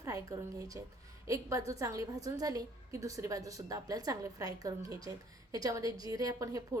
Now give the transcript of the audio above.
Fry करून घ्यायचे आहेत. एक बाजू चांगली भाजून झाली की दुसरी बाजूसुद्धा आपल्याला चांगले फ्राय करून घ्यायचे आहेत. ह्याच्यामध्ये जिरे आपण हे फोड.